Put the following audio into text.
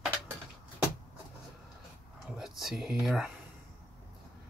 Let's see here.